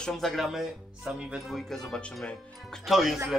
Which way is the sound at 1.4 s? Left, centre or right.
Centre.